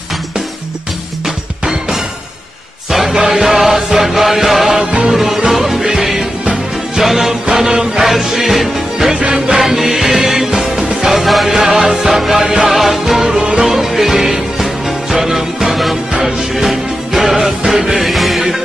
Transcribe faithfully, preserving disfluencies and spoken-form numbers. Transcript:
Sakarya, Sakarya gururum benim. Canım kanım her şeyim, gözüm benliğim. Sakarya, Sakarya gururum benim. Canım kanım her şeyim, göz bebeğim.